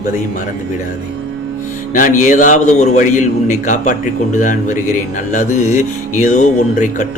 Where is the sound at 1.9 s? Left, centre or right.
Left.